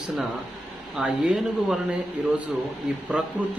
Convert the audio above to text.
ఆ ఏనుగు వలనే ఈరోజు ఈ ప్రకృతి.